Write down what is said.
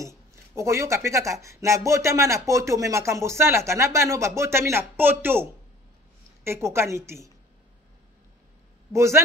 Okoyoka mpe kaka nabotama na poto, me makambo osalaka na bana oyo babotami na poto ekokani te. Boza.